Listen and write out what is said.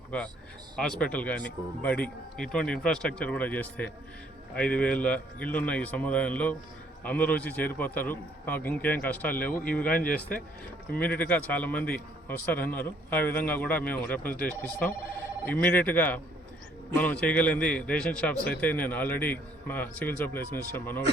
ఒక హాస్పిటల్ కానీ, బడి, ఇటువంటి ఇన్ఫ్రాస్ట్రక్చర్ కూడా చేస్తే 5,000 ఇళ్ళున్న ఈ సముదాయంలో అందరూ వచ్చి చేరిపోతారు. మాకు ఇంకేం కష్టాలు లేవు. ఇవి కానీ చేస్తే ఇమ్మీడియట్గా చాలామంది వస్తారన్నారు. ఆ విధంగా కూడా మేము రిప్రజెంటేషన్ ఇస్తాం. ఇమ్మీడియట్గా మనం చేయగలిగింది రేషన్ షాప్స్ అయితే నేను ఆల్రెడీ మా civil supplies minister Manohar.